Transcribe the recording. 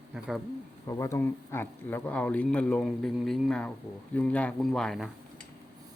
นะครับ เพราะว่าต้องอัดแล้วก็เอาลิงก์มาลงดึงลิงก์มาโอ้โหยุ่งยากวุ่นวายนะ